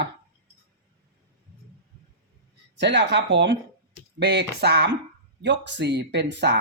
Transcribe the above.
เสร็จแล้วครับผม เบรก3ยก4เป็น